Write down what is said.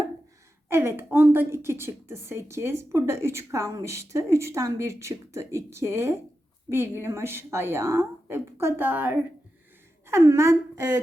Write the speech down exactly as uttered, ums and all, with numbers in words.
Evet, ondan iki çıktı sekiz. Burada üç kalmıştı. üçten bir çıktı iki. Virgülüm aşağıya ve bu kadar. Hemen e,